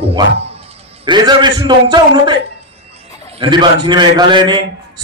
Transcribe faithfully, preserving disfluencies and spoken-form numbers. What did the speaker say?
Bonga. Reservation dongcha unode. Nanti banchini Meghalaya ni.